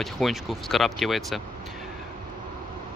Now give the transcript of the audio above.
Потихонечку вскарабкивается.